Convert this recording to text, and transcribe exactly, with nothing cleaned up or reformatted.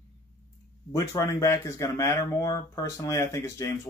Which running back is gonna matter more? Personally, I think it's James